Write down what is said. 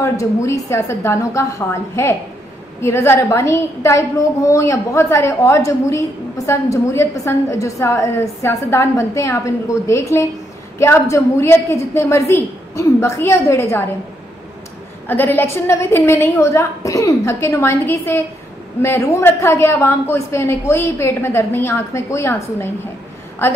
और जमहूरी सियासतदानों का हाल है। ये रज़ा रब्बानी टाइप लोग हों या बहुत सारे और जमहूरियत पसंद जो सियासतदान बनते हैं, आप इनको देख लें कि अब जमहूरियत के जितने मर्जी बखिए उधेड़े जा रहे हैं। अगर इलेक्शन 90 दिन में नहीं हो रहा, हक नुमाइंदगी से महरूम रखा गया अवाम को, इस पर उन्हें कोई पेट में दर्द नहीं, आंख में कोई आंसू नहीं है।